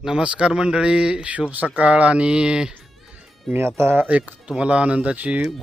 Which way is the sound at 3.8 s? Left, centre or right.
Right.